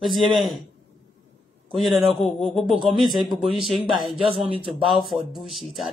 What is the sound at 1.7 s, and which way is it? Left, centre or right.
Speech, centre.